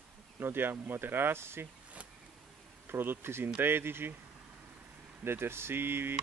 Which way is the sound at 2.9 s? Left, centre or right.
Right.